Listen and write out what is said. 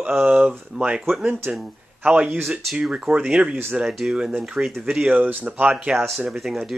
Of my equipment and how I use it to record the interviews that I do and then create the videos and the podcasts and everything I do.